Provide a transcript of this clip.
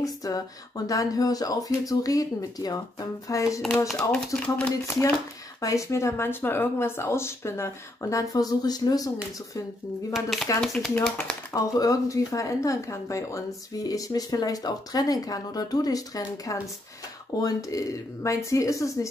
Ängste. Und dann höre ich auf, hier zu reden mit dir. Dann höre ich auf zu kommunizieren, weil ich mir dann manchmal irgendwas ausspinne. Und dann versuche ich Lösungen zu finden, wie man das Ganze hier auch irgendwie verändern kann bei uns, wie ich mich vielleicht auch trennen kann oder du dich trennen kannst. Und mein Ziel ist es nicht,